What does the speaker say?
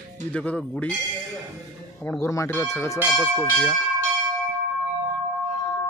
ई देखो तो गुड़ी, आपण गोरमाटीर छ कच, आपस कोच भिया।